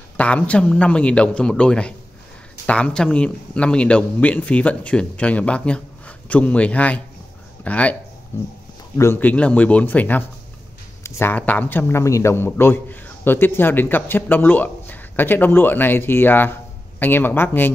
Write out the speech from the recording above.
850.000 đồng cho một đôi này. 850.000 đồng miễn phí vận chuyển cho anh em bác nhé. Trung 12. Đấy. Đường kính là 14,5. Giá 850.000 đồng một đôi. Rồi tiếp theo đến cặp chép đom lụa. Cặp chép đom lụa này thì anh em và các bác nghe.